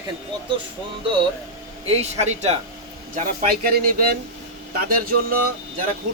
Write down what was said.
দেখেন কত সুন্দর এই শাড়িটা, যারা পাইকারি নেবেন তাদের জন্য, যারা।